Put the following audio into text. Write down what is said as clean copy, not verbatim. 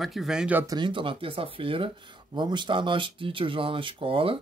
Que vem, dia 30, na terça-feira, vamos estar nós teachers lá na escola.